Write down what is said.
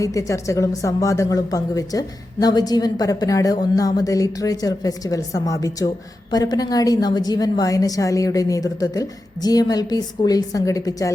സാഹിത്യ ചർച്ചകളും സംവാദങ്ങളും പങ്കുവച്ച് നവജീവൻ പരപ്പനാട് ഒന്നാമത് ലിറ്ററേച്ചർ ഫെസ്റ്റിവൽ സമാപിച്ചു. പരപ്പനങ്ങാടി നവജീവൻ വായനശാലയുടെ നേതൃത്വത്തിൽ GMLP സ്കൂളിൽ സംഘടിപ്പിച്ച.